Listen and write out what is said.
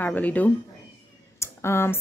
I really do.